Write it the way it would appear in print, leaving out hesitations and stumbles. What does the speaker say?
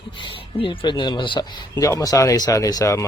Hindi ako masanay-sanay sa